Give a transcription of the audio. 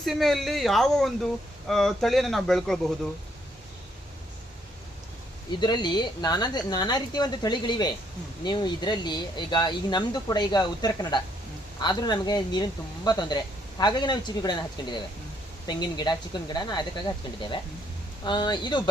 ಸೀಮೆಯಲ್ಲಿ ಯಾವ ಒಂದು ತಳಿಯನ್ನು ನಾವು ಬೆಳ್ಕೊಳ್ಬಹುದು? ಇದರಲ್ಲಿ ನಾನಾ ನಾನಾ ರೀತಿಯ ಒಂದು ತಳಿಗಳಿವೆ. ನೀವು ಇದರಲ್ಲಿ ಈಗ ಈಗ ನಮ್ದು ಕೂಡ ಈಗ ಉತ್ತರ ಕನ್ನಡ ಆದ್ರೂ ನಮಗೆ ನೀರಿನ ತುಂಬಾ ತೊಂದರೆ. ಹಾಗಾಗಿ ನಾವು ಚಿಕ್ಕು ಗಿಡನ ಹಚ್ಕೊಂಡಿದ್ದೇವೆ. ತೆಂಗಿನ ಗಿಡ, ಚಿಕ್ಕನ್ ಗಿಡನ ಅದಕ್ಕಾಗಿ ಹಚ್ಕೊಂಡಿದ್ದೇವೆ. ಇದು.